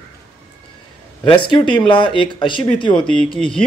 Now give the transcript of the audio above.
rescue टीमला एक अशी भीती होती की ही